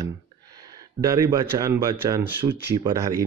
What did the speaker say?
Dari bacaan-bacaan suci pada hari